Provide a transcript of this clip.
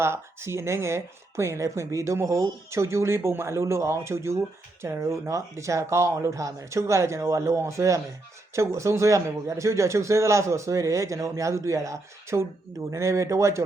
ဆီအနည်းငယ်ဖွင့်ရင်လည်းဖွင့်ပြီးသို့မဟုတ်ချုပ်ကြိုးလေးပုံမှန်အလုပ်လုပ်အောင်ချုပ်ကြိုးကျွန်တော်တို့နော်တခြားကောင်းအောင်လုပ်ထားမယ်ချုပ်ကလည်းကျွန်တော်တို့ကလုံအောင်ဆွဲရမယ်ချုပ်ကိုအဆုံးဆွဲရမယ်ပေါ့ဗျာ။တချို့ကျချုပ်ဆွဲသလားဆိုတော့ဆွဲတယ်ကျွန်တော်အများစုတွေ့ရတာချုပ်ဟိုနည်းနည်းပဲတဝက်ကျော်။